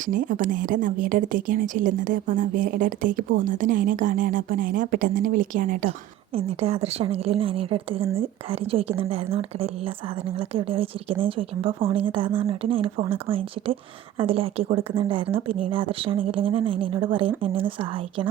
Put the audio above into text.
അപ്പോൾ നേരെ നവ്യയുടെ അടുത്തേക്കാണ് ചെല്ലുന്നത്. അപ്പോൾ നവ്യയുടെ അടുത്തേക്ക് പോകുന്നത് നയനെ കാണുകയാണ്. അപ്പോൾ നയന പെട്ടെന്ന് തന്നെ വിളിക്കുകയാണ് കേട്ടോ. എന്നിട്ട് ആദർശാണെങ്കിലും നയനയുടെ അടുത്ത് നിന്ന് കാര്യം ചോദിക്കുന്നുണ്ടായിരുന്നു. അടുക്കളയിൽ എല്ലാ സാധനങ്ങളൊക്കെ എവിടെയാണ് വെച്ചിരിക്കുന്നതെന്ന് ചോദിക്കുമ്പോൾ ഫോണിങ് താന്ന് പറഞ്ഞിട്ട് നയന ഫോണൊക്കെ വാങ്ങിച്ചിട്ട് അതിലാക്കി കൊടുക്കുന്നുണ്ടായിരുന്നു. പിന്നീട് ആദർശാണെങ്കിൽ ഇങ്ങനെ നയനയോട് പറയും, എന്നെ ഒന്ന് സഹായിക്കണം.